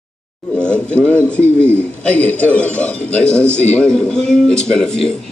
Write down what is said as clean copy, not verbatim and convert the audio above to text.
We're on TV. How you doing, Bobby? Nice to see you. Michael. It's been a few.